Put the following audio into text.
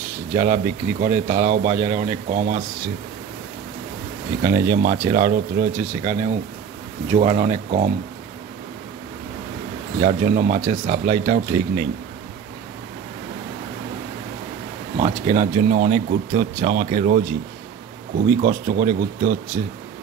যারা বিক্রি করে তারাও বাজারে অনেক কম আসছে। এখানে যে মাছের আড়ত রয়েছে সেখানেও যোগান অনেক কম, যার জন্য মাছের সাপ্লাইটাও ঠিক নেই। মাছ কেনার জন্য অনেক ঘুরতে হচ্ছে আমাকে রোজই, খুবই কষ্ট করে ঘুরতে হচ্ছে।